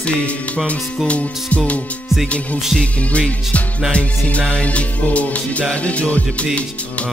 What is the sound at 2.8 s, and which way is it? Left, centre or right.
Music, left.